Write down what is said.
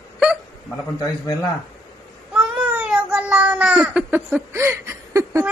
मला पण चॉईस मिळेल ना. मम्मा, व्हिडिओ कॉल लाव ना.